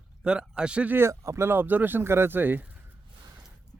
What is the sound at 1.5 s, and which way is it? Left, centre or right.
Speech, right.